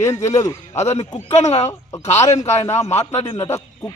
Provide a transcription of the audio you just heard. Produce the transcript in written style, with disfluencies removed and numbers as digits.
ఏం తెలియదు. అతన్ని కుక్కను కారెనక ఆయన మాట్లాడిందట.